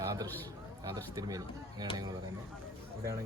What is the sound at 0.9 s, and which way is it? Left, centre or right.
Speech, centre.